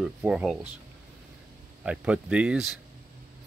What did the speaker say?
Four holes. I put these.